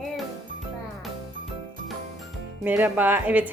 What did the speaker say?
Merhaba. Evet.